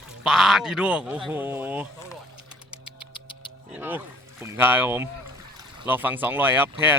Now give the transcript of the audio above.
ปาดีด้วยโอ้โห โอ้คุ้มค่าครับผม รอฟัง200ครับแพ้